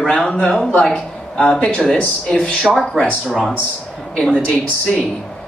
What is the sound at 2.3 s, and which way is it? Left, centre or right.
Speech, centre.